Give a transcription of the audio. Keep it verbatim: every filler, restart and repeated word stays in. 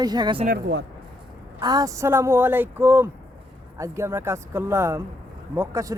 শেখ হাসিনার কোয়াত। আসসালামু আলাইকুম। আজকে আমরা কাজ করলাম মক্কা।